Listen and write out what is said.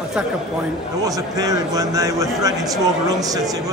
Take a point. There was a period when they were threatening to overrun City,